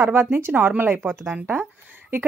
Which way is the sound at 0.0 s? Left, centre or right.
Right.